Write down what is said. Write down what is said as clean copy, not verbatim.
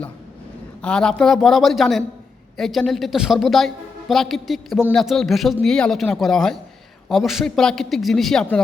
আর আপনারা বরাবরই জানেন এই চ্যানেলটিতে সর্বদাই প্রাকৃতিক এবং ন্যাচারাল ভেষজ নিয়েই আলোচনা করা হয়। অবশ্যই প্রাকৃতিক জিনিসই আপনারা।